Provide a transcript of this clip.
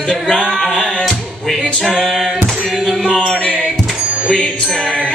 The right. We turn to the morning. We turn.